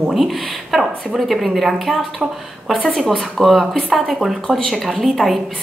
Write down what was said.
Buoni, però se volete prendere anche altro, qualsiasi cosa acquistate con il codice CarlitaY.